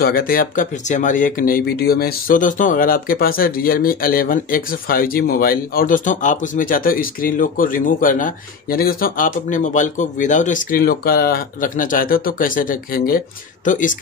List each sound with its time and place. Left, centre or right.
0.0 s speech: left